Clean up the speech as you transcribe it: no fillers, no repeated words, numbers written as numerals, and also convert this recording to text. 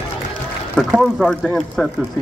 To close our dance set this